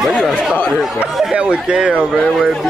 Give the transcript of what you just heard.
But you gotta stop that, bro. That was Cam, man.